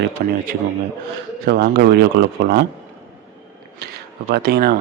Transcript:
பண்ணி வச்சுக்கோங்க. ஸோ வாங்க வீடியோக்குள்ளே போகலாம். இப்போ பார்த்தீங்கன்னா.